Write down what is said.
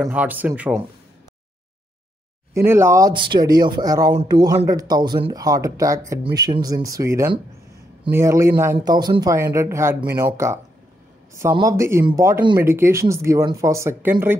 Heart syndrome. In a large study of around 200,000 heart attack admissions in Sweden, nearly 9,500 had MINOCA. Some of the important medications given for secondary